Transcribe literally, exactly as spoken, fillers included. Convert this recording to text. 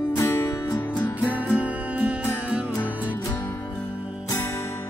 Segalanya.